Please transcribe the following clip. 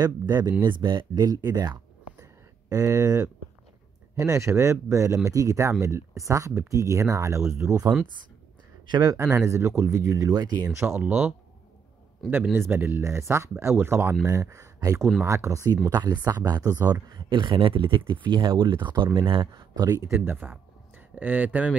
ده بالنسبة للإيداع. هنا يا شباب لما تيجي تعمل سحب بتيجي هنا على withdraw funds. شباب أنا هنزل لكم الفيديو دلوقتي ان شاء الله. ده بالنسبة للسحب. أول طبعا ما هيكون معاك رصيد متاح للسحب هتظهر الخانات اللي تكتب فيها واللي تختار منها طريقة الدفع. تمام.